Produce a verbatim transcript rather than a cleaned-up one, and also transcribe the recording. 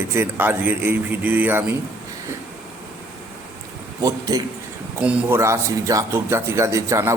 আজকের এই ভিডিওয়ে আমি প্রত্যেক কুম্ভ রাশির জাতক জাতিকাদের জানাবো।